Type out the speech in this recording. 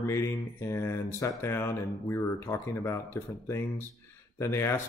Meeting and sat down, and we were talking about different things. Then they asked